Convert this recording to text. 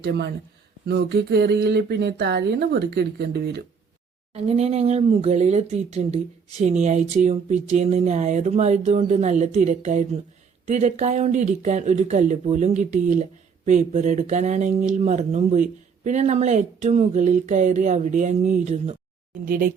മാണ്. നോക്കി കയറിയില്ലേ പിന്നെ താഴേന്ന് പൊറുക്കെടുക്കേണ്ടി വരും. അങ്ങനെ ഞങ്ങൾ മുകളിലെത്തിയിട്ടുണ്ട്. ശനിയാഴ്ചയും പിറ്റേന്ന് ഞായറുമായതുകൊണ്ട് നല്ല തിരക്കായിരുന്നു. തിരക്കായോണ്ട് ഇരിക്കാൻ ഒരു കല്ല് പോലും കിട്ടിയില്ല. പേപ്പർ എടുക്കാനാണെങ്കിൽ മറന്നും പോയി. പിന്നെ നമ്മൾ ഏറ്റവും മുകളിൽ കയറി അവിടെ അങ്ങ് ഇരുന്നു. ഇതിന്റെ.